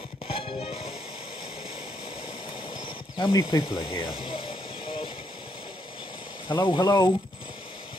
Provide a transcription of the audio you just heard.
How many people are here? Hello, hello.